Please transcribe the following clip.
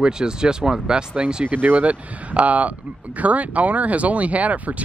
Which is just one of the best things you could do with it. Current owner has only had it for